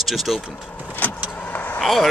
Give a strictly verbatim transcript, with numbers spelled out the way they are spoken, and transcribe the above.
Just opened. Oh,